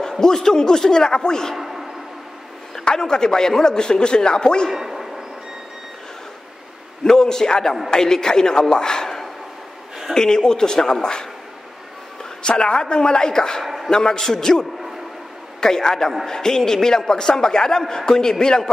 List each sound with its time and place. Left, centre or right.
0.0 s a man's voice: centre
1.6 s a sound: centre
2.8 s a man's voice: left
4.7 s a sound: centre
7.1 s a man's voice: centre
12.4 s a man's voice: left